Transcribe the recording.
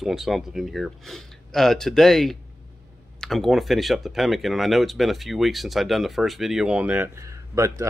Doing something in here. Today, I'm going to finish up the pemmican, and I know it's been a few weeks since I've done the first video on that, but